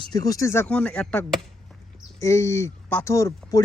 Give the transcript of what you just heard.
খুঁজতে খুঁজতে যখন একটা এই পাথর পড়ে।